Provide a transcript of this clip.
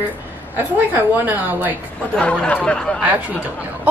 I feel like I wanna, like, what do I wanna do? I actually don't know.